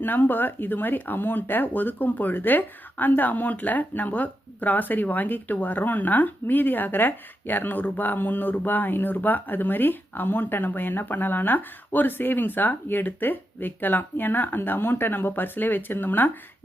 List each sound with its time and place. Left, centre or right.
0.0 s speech: left